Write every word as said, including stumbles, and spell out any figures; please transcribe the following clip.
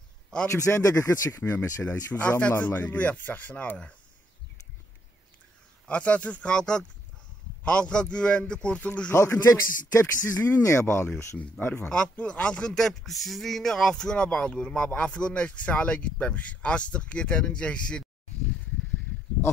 Abi, Kimsenin de gıkı çıkmıyor mesela hiç bu zamlarla Atatürk gibi ilgili. yapacaksın abi. Atatürk halka halka güvendi, kurtuluş. Halkın tepkisiz, tepkisizliğini neye bağlıyorsun Arif abi? Halkın, halkın tepkisizliğini Afyon'a bağlıyorum abi. Afyon'un eskisi hale gitmemiş. Açlık yeterince hissediyor.